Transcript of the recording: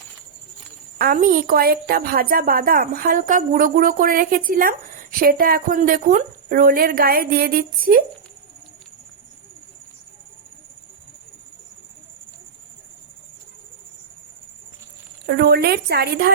আমি কয়েকটা ভাজা বাদাম হালকা গুঁড়ো গুঁড়ো করে রেখেছিলাম, সেটা এখন দেখুন রোলের গায়ে দিয়ে দিচ্ছি। রোলের চারিধারে।